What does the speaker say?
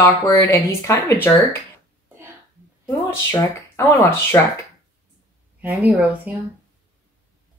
Awkward and he's kind of a jerk. We watch Shrek. I want to watch Shrek. Can I be real with you?